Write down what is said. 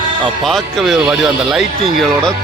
பார்க்கவே ஒரு வடிவம், அந்த லைட்டிங்களோட.